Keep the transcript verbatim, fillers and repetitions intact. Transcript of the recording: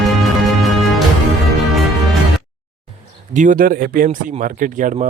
Deodar APMC market યાર્ડમાં.